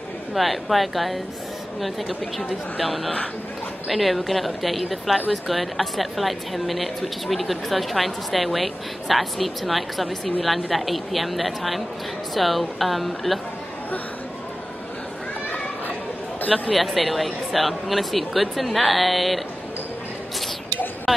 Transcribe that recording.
Right, bye guys. I'm gonna take a picture of this donut. But anyway, we're gonna update you. The flight was good. I slept for like 10 minutes, which is really good because I was trying to stay awake so I sleep tonight because obviously we landed at 8 p.m. their time. So luckily I stayed awake, so I'm gonna sleep good tonight.